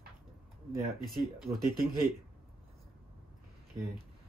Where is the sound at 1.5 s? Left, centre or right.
Centre.